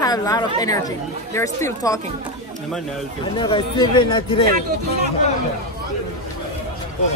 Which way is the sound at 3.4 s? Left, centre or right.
Centre.